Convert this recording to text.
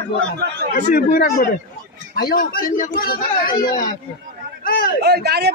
Asi burak bode.